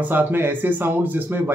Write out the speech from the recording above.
साथ में ऐसे साउंड जिसमें।